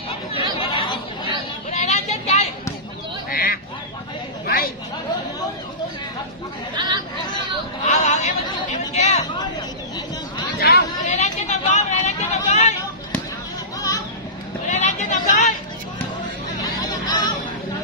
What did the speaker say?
Bên này đang chết cây. Nè. Mấy. Em bên kia. Bên này đang chết đầu coi, bên này đang chết đầu coi. Bên này đang chết đầu coi.